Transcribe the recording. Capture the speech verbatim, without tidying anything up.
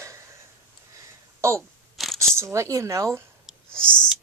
Oh, just to let you know,